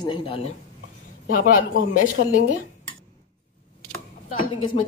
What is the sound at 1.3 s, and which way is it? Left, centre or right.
Speech, left.